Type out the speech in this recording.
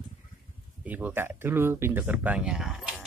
Dibuka dulu pintu gerbangnya.